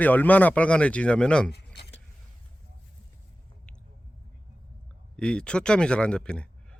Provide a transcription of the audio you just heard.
얼마나 빨간해지냐면은 이 초점이 잘 안 잡히네.